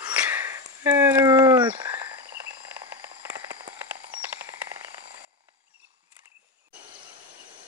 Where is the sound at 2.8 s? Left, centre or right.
Centre.